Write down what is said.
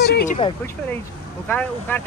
Diferente, velho, ficou diferente. O cara.